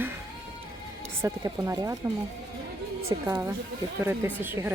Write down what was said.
Все таке по-нарядному. Цікаве. 1500 гривень.